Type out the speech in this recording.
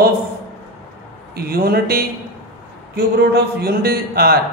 Of unity, cube root of unity r।